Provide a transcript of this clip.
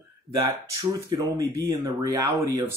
that truth could only be in the reality of